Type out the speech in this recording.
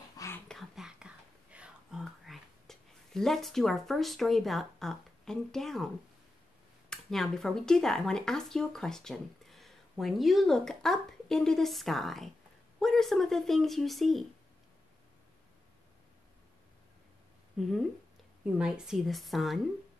And come back up. All right. Let's do our first story about up and down. Now, before we do that, I want to ask you a question. When you look up into the sky, what are some of the things you see? You might see the sun.